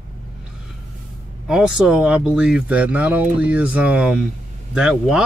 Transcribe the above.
Also, I believe that not only is that